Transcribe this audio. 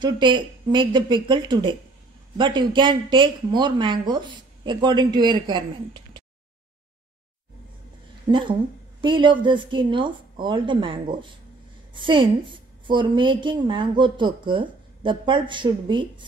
To make the pickle today. But you can take more mangoes according to your requirement. Now peel off the skin of all the mangoes. Since for making mango thokku, the pulp should be